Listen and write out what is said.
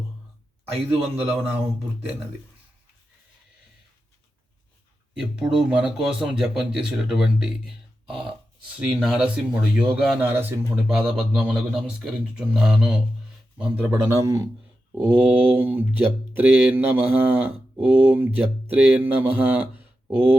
500వ నామం పూర్తయినది. ఎప్పుడూ మన కోసం జపం చేసేటటువంటి ఆ శ్రీ నారసింహుడు, యోగా నారసింహుని పాదపద్మములకు నమస్కరించుచున్నాను. మంత్రపఠనం. ఓం జప్త్రే నమః. ఓం జప్త్రే నమః. ఓం.